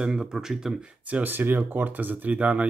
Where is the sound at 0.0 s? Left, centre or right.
Centre.